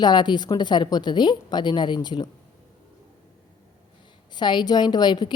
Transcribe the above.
అలా తీసుకుంటే సరిపోతుంది. 10.5 ఇంచులు. సైడ్ జాయింట్ వైపుకి.